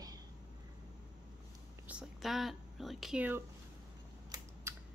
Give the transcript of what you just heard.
Just like that, really cute.